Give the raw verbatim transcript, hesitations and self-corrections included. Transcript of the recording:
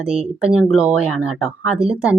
അതെ, ഇപ്പം ഞാൻ ഗ്ലോ ആണ് കേട്ടോ. അതിൽ തന്നെ.